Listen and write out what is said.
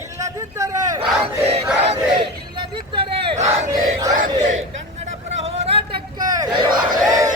ಇಲ್ಲದಿದ್ದರೆ, ಇಲ್ಲದಿದ್ದರೆ ಕನ್ನಡ ಪರ ಹೋರಾಟಕ್ಕೆ.